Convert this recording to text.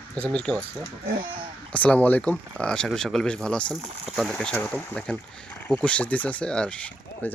আচ্ছা, মিরকে মাছ না? আসসালামু আলাইকুম, আশা করি সকলে বেশ ভালো আছেন। আপনাদেরকে স্বাগতম। দেখেন পুকুর সেচ দিতেছে আর।